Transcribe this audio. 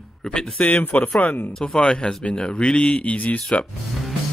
Repeat the same for the front. So far it has been a really easy swap.